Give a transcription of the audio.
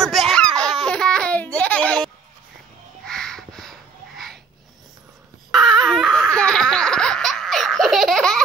Back! Just kidding.